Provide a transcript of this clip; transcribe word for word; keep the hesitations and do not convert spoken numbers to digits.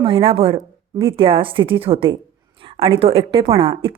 महिनाभर मी त्या स्थितीत होते आणि तो एकटेपणा.